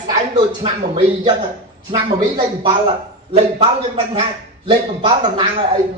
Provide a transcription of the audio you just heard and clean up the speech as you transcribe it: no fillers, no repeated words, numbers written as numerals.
ស្ដែងដូចឆ្នាំមមីអញ្ចឹង ឆ្នាំមមីលេខ7 លេខ7 យើងដឹងថាលេខ7តំណាងឲ្យអី?